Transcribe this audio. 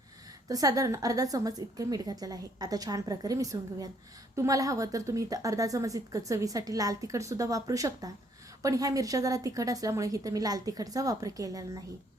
तर साधारण अर्धा चमच इतकं मीठ घातलेलं आहे. आता छान प्रकारे मिसळून घेऊयात. तुम्हाला हवं तर तुम्ही इथं अर्धा चमच इतकं चवीसाठी लाल तिखटसुद्धा वापरू शकता, पण ह्या मिरच्या जरा तिखट असल्यामुळे इथं मी लाल तिखटचा वापर केलेला नाही.